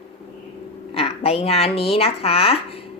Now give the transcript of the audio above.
ใบงานนี้นะคะ